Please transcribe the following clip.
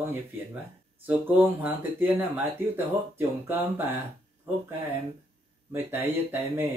Gorngv nyei fienx wuov. Zoux gong hmuangx deix dien naaiv maaiz diuv daaih hopv jomc gau mv baac hopv gau aengx meih daix yie daix meih.